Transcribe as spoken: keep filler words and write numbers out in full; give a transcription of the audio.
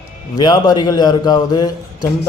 வியாபாரிகள் யாருக்காவது தென்.